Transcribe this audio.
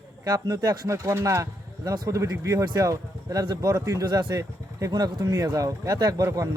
আপনি তো একসময় কন্যা যে আমার ছোট বেটি বিয়ে হয়েছে, তাহলে আর যে বড় তিন জোজা আছে সেগুলো তুমি নিয়ে যাও, এত এক বড় কন্যা।